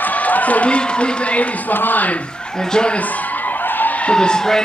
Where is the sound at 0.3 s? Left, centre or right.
Left.